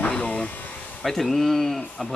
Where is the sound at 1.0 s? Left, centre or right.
Centre.